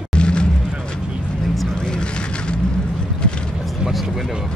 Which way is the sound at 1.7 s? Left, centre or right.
Left.